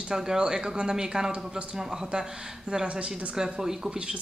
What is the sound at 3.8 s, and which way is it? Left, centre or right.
Speech, right.